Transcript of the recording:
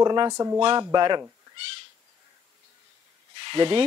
Sempurna semua bareng. Jadi